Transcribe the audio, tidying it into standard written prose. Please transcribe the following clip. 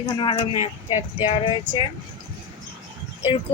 এখানে আরো map tap দেওয়া রয়েছে এরকম।